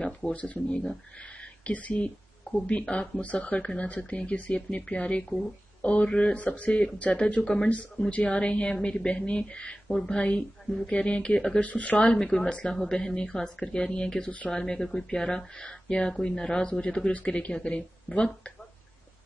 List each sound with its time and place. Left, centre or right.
0.0 s speech: left
11.6 s speech: left
12.2 s speech: left
14.2 s speech: left
14.5 s speech: centre
17.1 s speech: left